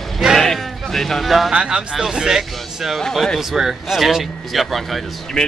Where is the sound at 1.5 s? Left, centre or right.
Right; by 5.0 s centre.